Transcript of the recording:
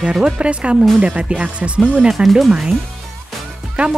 Agar WordPress kamu dapat diakses menggunakan domain, kamu